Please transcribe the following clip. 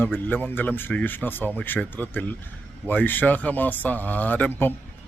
വില്വമംഗലം ശ്രീകൃഷ്ണസ്വാമി ക്ഷേത്രത്തിൽ വൈശാഖമാസ ആരംഭം.